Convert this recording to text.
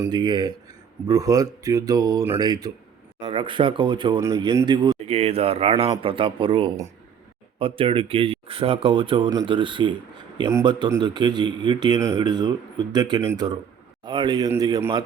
ಬೃಹತ್ ಯುದ್ಧವು ನಡೆಯಿತು. ರಕ್ಷಾ ಕವಚವನ್ನು ಎಂದಿಗೂ ತೆಗೆಯದ ರಾಣಾ ಪ್ರತಾಪರು 72 ಕೆಜಿ ರಕ್ಷಾ ಕವಚವನ್ನು ಧರಿಸಿ 81 ಕೆಜಿ ಈಟಿಯನ್ನು ಹಿಡಿದು ಯುದ್ಧಕ್ಕೆ ನಿಂತರು. ದಾಳಿಯೊಂದಿಗೆ.